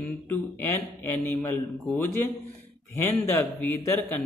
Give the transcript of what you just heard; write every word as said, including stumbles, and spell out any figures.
Into an animal goes when the weather.